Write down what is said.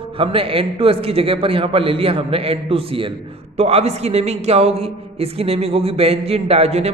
हमने N2S की जगह पर यहाँ पर ले लिया हमने N2Cl। तो अब इसकी नेमिंग क्या होगी, इसकी नेमिंग होगी बेंजीन डायजोनियम।